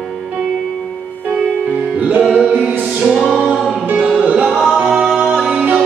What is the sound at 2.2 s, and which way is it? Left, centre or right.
Music, centre.